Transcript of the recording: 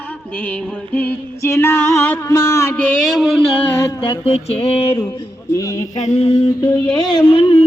దేవుడిచ్చిన ఆత్మ దేవునొద్దకు చేరు, నీకంటూ ఏమున్నది?